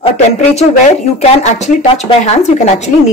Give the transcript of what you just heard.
A temperature where you can actually touch by hands, you can actually